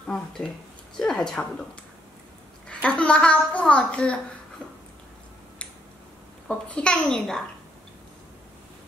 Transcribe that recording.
哦，对，这个还差不多。妈，不好吃，我骗你的。